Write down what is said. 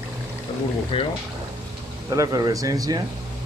Está el burbujeo, está la efervescencia.